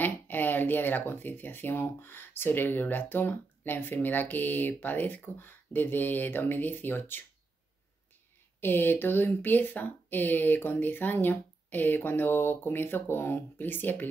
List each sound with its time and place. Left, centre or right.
0.0 s speech: left
8.5 s speech: left